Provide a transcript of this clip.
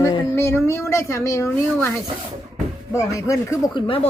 แม่น้องนิวได้จ้ะ แม่น้องนิวว่าให้ บอกให้เพิ่นคือบ่ขึ้นมาบ